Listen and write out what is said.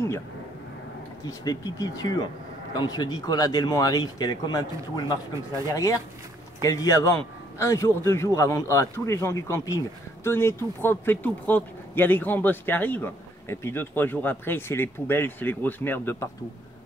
Qui se fait pipi dessus quand M. Nicolas Delmont arrive, qu'elle est comme un toutou, elle marche comme ça derrière, qu'elle dit avant, un jour, deux jours avant, à tous les gens du camping, tenez tout propre, faites tout propre, il y a les grands boss qui arrivent. Et puis 2, 3 jours après, c'est les poubelles, c'est les grosses merdes de partout.